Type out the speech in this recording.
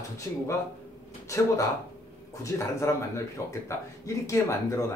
저 친구가 최고다. 굳이 다른 사람 만날 필요 없겠다. 이렇게 만들어.